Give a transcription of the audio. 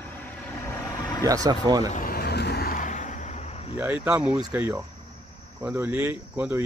E a sanfona. E aí tá a música aí, ó. Quando eu olhei.